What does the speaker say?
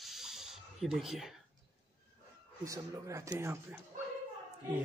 ये देखिए, ये सब लोग रहते हैं यहाँ पे। ये।